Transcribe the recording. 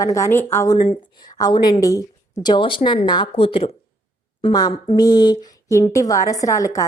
అనగానే అవునండి, జ్యోత్స్న నా కూతురు, మీ ఇంటి వారసురాలు కాదు.